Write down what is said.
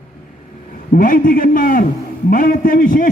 വൈദികന്മാർ മരണത്തെ.